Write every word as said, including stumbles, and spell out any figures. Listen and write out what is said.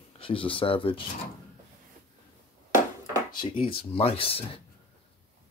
She's a savage. She eats mice.